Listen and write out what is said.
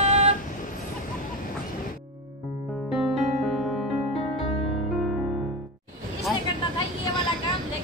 इसने करना था ये वाला काम।